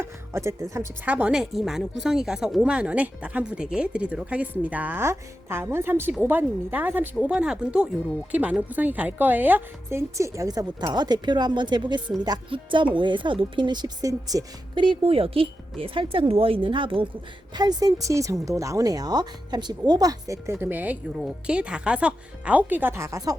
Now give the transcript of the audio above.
어쨌든 34번에 이 많은 구성이 가서 5만원에 딱 한 분에게 드리도록 하겠습니다. 다음은 35번입니다. 35번 화분도 이렇게 많은 구성이 갈 거예요. 센치 여기서부터 대표로 한번 재보겠습니다. 9.5에서 높이는 10cm, 그리고 여기 살짝 누워있는 화분 8cm 정도 나오네요. 35번 세트 금액 이렇게 다 가서 9개가 다 가서.